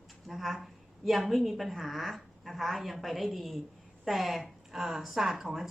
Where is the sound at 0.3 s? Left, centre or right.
Centre.